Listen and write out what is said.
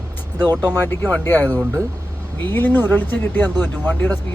ഇത് ഓട്ടോമാറ്റിക് വണ്ടി ആയതുകൊണ്ട് വീലിന് ഉരുളിച്ച് കിട്ടിയാൽ എന്ത് പറ്റും? വണ്ടിയുടെ സ്പീഡ്.